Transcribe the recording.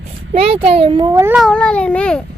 Me, cas yuav mus ua loj luaj li me?